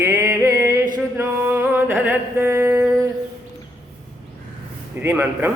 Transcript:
దేవేషు no దదత్. ఇది మంత్రం.